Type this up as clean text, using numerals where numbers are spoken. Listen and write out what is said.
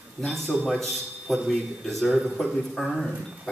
Not so much what we deserve, but what we've earned.